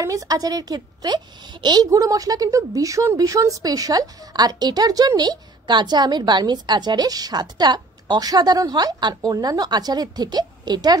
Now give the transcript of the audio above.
Burmese আচারের ক্ষেত্রে এই গুঁড়ো মশলা কিন্তু ভীষণ ভীষণ স্পেশাল, আর এটার জন্যেই কাঁচা আমের বার্মিজ আচারের স্বাদটা অসাধারণ হয়, আর অন্যান্য আচারের থেকে এটার।